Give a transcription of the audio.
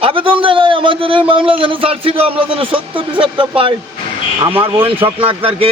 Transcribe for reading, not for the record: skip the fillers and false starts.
আবেদন জানাই আমাদের এই মামলা যেন চার্জশিট, আমরা যেন সত্য বিচারটা পাই। আমার বোন স্বপ্না আক্তারকে।